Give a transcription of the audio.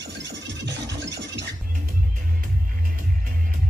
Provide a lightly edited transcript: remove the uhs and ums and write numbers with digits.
(no speech)